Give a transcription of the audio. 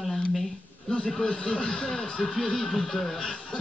L'armée. Non, c'est pas ostréiculteur, c'est puériculteur.